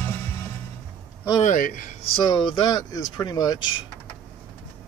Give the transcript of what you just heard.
Alright, so that is pretty much